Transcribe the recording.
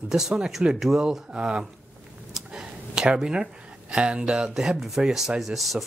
This one actually a dual carabiner, and they have various sizes. So